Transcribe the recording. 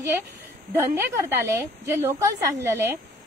जे धंदे करताले, जे लोकल्स आसलेले.